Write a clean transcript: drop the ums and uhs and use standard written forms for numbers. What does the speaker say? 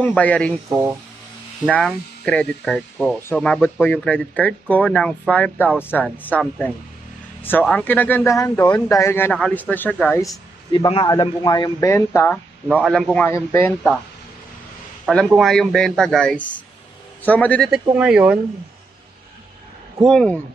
Bayarin ko ng credit card ko. So, umabot po yung credit card ko ng 5,000 something. So, ang kinagandahan doon, dahil nga nakalista siya guys, di ba nga alam ko nga yung benta, no? Alam ko nga yung benta. Alam ko nga yung benta guys. So, madidetect ko ngayon kung